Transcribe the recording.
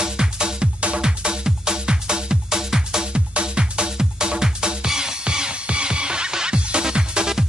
(no speech)